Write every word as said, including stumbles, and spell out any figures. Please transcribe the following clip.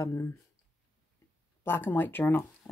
Um, black and white journal.